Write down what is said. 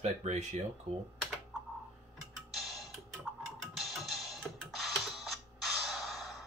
Aspect ratio, cool.